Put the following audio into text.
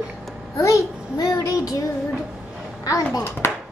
Leap, Moody Dude. On that.